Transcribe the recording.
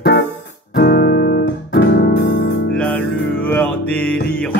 La lueur délirante.